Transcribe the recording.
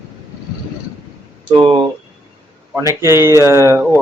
তো অনেকেই।